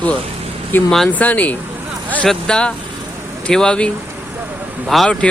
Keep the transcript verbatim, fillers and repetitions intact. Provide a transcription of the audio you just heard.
की माणसाने श्रद्धा ठेवावी, भाव ठेवावा.